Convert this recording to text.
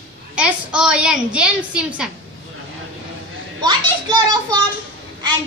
SON James Simpson. What is chloroform and